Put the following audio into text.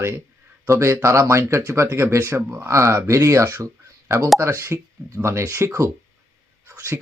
তবে তারা মাইনকারচিপা থেকে বেরিয়ে আসুক এবং তারা মানে শিখুক।